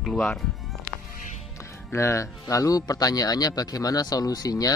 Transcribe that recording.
Keluar. Nah, lalu pertanyaannya bagaimana solusinya?